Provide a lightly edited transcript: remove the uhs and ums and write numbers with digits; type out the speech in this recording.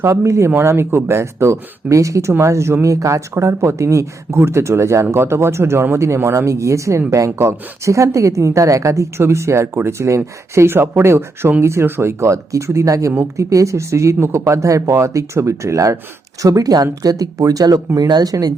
সব মিলিয়ে মনামী খুব ব্যস্ত। বেশ কিছু মাস জমিয়ে কাজ করার পর তিনি ঘুরতে চলে যান। গত বছর জন্মদিনে মনামী গিয়েছিলেন ব্যাংকক। সেখান থেকে তিনি তার একাধিক ছবি শেয়ার করেছিলেন। সেই সফরেও সঙ্গী ছিল সৈকত। কিছুদিন আগে মুক্তি পেয়েছে সৃজিত মুখোপাধ্যায়ের পদাতিক ছবির ট্রেলার। ছবিটি আন্তর্জাতিক পরিচালক মৃণাল সেনের।